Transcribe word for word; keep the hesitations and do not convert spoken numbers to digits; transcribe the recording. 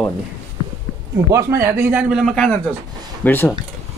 भन्ने। बसमा यहाँदेखि जाने बेलामा कहाँ जान्छस्? भेट्छ।